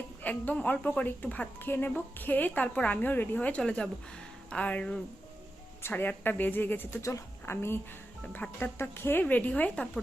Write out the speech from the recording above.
একদম অল্প করে একটু ভাত খেয়ে নেব, খেয়ে তারপর আমিও রেডি হয়ে চলে যাব। আর 8:30 বেজে গেছে, তো চলো আমি ভাত টাতটা খেয়ে রেডি হয়ে তারপর।